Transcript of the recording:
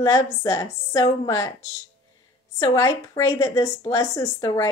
Loves us so much. So I pray that this blesses the